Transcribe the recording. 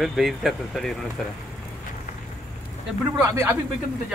ಬೇಯ್ತಾ ತಡಿ ನೋಡಿ ಸರ್. ಬಿಡು ಬಿಡು, ಅಭಿ ಅಭಿ ಬೇಕಂತ.